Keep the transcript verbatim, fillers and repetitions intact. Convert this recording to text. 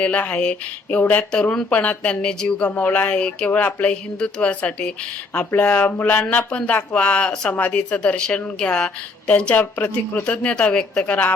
आहे. एवढ्या तरुणपणात त्यांनी जीव गमावला आहे केवळ आपल्या हिंदुत्वासाठी. आपल्या मुलांना पण दाखवा, समाधीचं दर्शन घ्या, त्यांच्या प्रती कृतज्ञता व्यक्त करा.